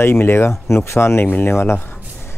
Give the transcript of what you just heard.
ही मिलेगा, नुकसान नहीं मिलने वाला।